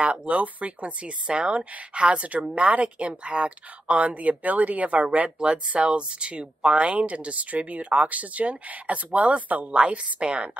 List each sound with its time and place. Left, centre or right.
0.0 s a woman's voice: right